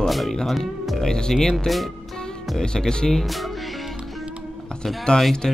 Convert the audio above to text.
Toda la vida, ¿vale? Le dais a siguiente, le dais a que sí, aceptáis.